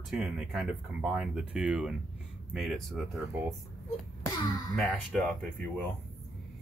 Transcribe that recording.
They kind of combined the two and made it so that they're both mashed up, if you will.